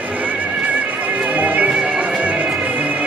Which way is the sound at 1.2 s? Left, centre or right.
Right.